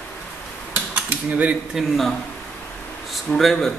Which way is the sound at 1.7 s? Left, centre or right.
Centre.